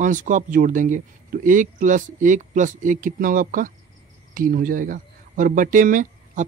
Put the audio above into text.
अंश को आप जोड़ देंगे तो 1 + 1 + 1 कितना होगा आपका 3 हो जाएगा। और बटे में आप।